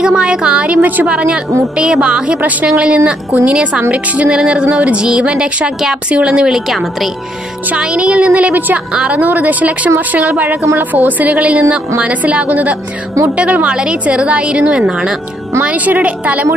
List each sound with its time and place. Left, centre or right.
0.0 s a woman's voice: centre
7.7 s a woman's voice: centre